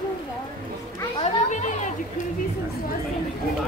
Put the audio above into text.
I haven't been in a jacuzzi since last time.